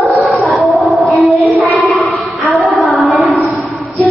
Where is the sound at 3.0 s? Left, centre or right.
Centre.